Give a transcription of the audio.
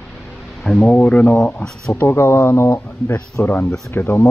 はい、モールの外側のレストランですけども。